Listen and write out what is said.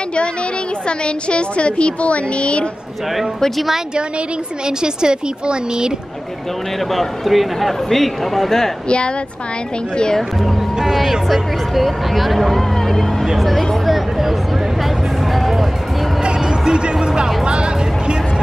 Donating some inches to the people in need? I'm sorry? Would you mind donating some inches to the people in need? I could donate about 3.5 feet. How about that? Yeah, that's fine. Thank you. All right, so first booth, I got a bag. So it's the Superpets new movie. DJ with about live kids.